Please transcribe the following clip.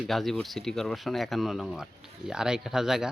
Gazipur city corporation 51 নং word. এই 2.5 কাঠা জায়গা।